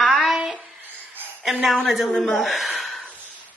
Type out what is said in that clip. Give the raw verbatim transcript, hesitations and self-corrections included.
I am now in a dilemma.